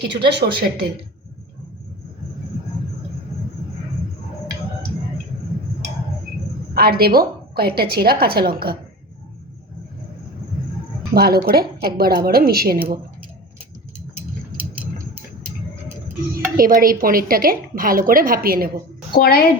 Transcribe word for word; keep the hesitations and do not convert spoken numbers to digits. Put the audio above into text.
কিছুটা সর্ষের তেল। আর দেব কয়েকটা চেরা কাঁচা লঙ্কা। ভালো করে একবার আবারও মিশিয়ে নেব। এবার এই পনিরটাকে ভালো করে ভাপিয়ে নেব। কড়াইয়ে।